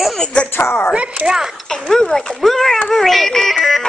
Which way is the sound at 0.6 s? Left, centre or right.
Left.